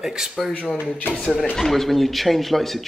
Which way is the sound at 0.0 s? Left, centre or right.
Centre.